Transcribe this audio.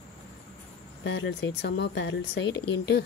Parallel side, sum of parallel side into.